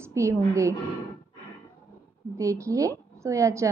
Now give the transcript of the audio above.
Crispy होंगे। देखिए सोया।